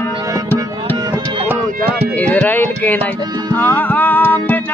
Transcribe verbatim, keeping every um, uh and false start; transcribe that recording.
Israel के नहीं। आ।